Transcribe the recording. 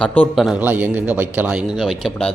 Cut out பேனர்கள்லாம் எங்கெங்கே வைக்கலாம், எங்கெங்கே வைக்கப்படாது.